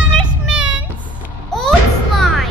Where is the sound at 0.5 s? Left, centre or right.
Centre.